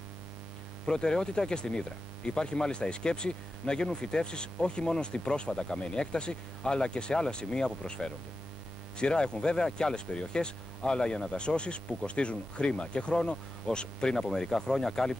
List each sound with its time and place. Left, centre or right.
0.8 s speech: centre